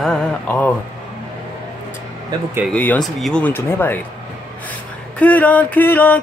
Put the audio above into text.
해볼게요. 이거 연습 이 부분 좀 해봐야겠다. 그런.